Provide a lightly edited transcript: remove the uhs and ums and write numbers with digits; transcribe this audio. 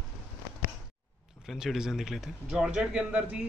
तो फ्रेंड्स ये डिज़ाइन देख लेते हैं। जॉर्जेट के अंदर जी।